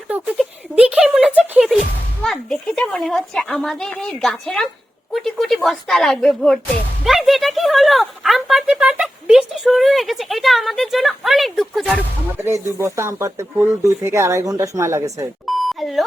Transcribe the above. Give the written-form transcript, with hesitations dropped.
টকটকে দেখেই মনে হচ্ছে খেয়ে ফেলি। আমার দেখে যা মনে হচ্ছে আমাদের এই গাছের আম কোটি কোটি বস্তা লাগবে ভরতে। গাইস, এটা কি হলো? আম পাড়তে পারতে বৃষ্টি শুরু হয়ে গেছে। এটা আমাদের জন্য অনেক দুঃখজনক। আমাদের এই দুই বস্তা আম পাড়তে ফুল 2 থেকে 2.5 ঘন্টা সময় লাগেছে। হ্যালো।